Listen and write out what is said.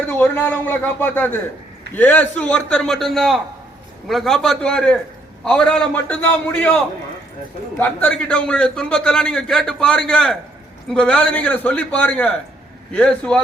ஒரு நாள் உங்களை காப்பாத்தாது. இயேசு ஒருத்தர் மட்டும்தான் உங்களை காப்பாத்துவாரு. அவரால் மட்டும்தான் முடியும். கர்த்தர்கிட்ட உங்களுடைய துன்பத்தெல்லாம் நீங்க கேட்டு பாருங்க, உங்க வேதனைகளை சொல்லி பாருங்க. இயேசுவால.